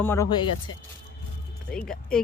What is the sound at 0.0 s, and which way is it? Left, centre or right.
Speech, centre.